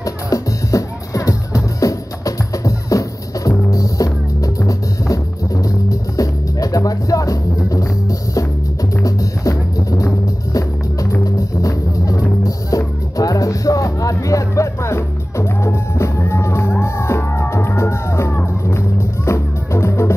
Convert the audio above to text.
Это боксер. Хорошо, ответ Бэтмен.